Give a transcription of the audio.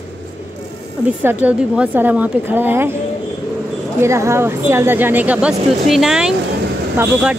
अभी शटल भी बहुत सारा वहाँ पे खड़ा है। ये रहा सियालदह जाने का बस 239 बाबूघाट।